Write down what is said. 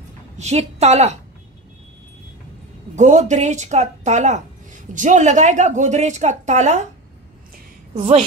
ये ताला, गोदरेज का ताला, जो लगाएगा गोदरेज का ताला वही।